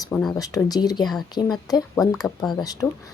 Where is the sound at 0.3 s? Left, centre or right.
Centre.